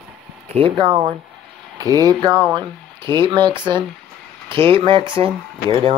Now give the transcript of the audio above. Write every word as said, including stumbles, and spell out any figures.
Keep going. Keep going. Keep mixing. Keep mixing. You're doing.